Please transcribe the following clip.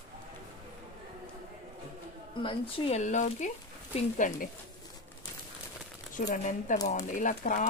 మంచి ఎల్లోకి పింక్ అండి. చూడండి ఎంత బాగుంది. ఇలా క్రాస్.